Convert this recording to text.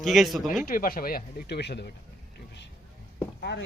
কি গাইছো তুমি? একটু এই পাশে ভাইয়া, একটু বেশি দেবো, একটু এই পাশে।